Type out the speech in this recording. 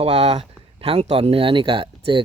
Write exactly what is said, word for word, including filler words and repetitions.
ราะว่าทางตอนเหนือนี่ก็เจอ